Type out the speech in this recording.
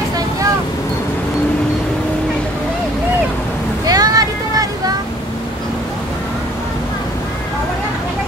Sa inyo. Kaya nga dito nga, di ba?